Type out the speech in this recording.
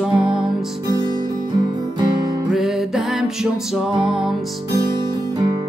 Songs, Redemption Songs.